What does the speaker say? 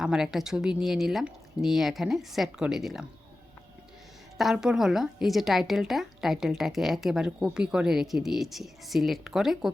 আমার একটা ছবি নিয়ে নিলাম, নিয়ে এখানে সেট করে দিলাম। তারপর হলো এই যে টাইটেলটাকে একেবারে কপি করে রেখে দিয়েছি, সিলেক্ট করে।